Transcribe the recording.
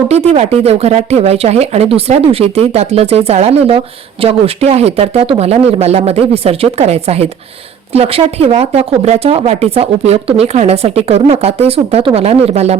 शेवटी ती वाटी देवघरात ठेवायची आहे आणि दुसऱ्या दिवशी ती त्यातलं जे जळालेलं ज्या गोष्टी आहेत तर त्या तुम्हाला निर्माल्यामध्ये विसर्जित करायचं आहेत. लक्षात ठेवा, त्या खोबऱ्याच्या वाटीचा उपयोग तुम्ही खाण्यासाठी करू नका, ते सुद्धा तुम्हाला निर्माल्या.